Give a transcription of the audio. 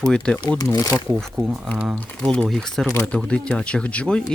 Купуєте одну упаковку вологих серветок дитячих Joy.